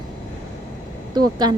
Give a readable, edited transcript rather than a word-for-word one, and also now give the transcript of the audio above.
ตัวกัน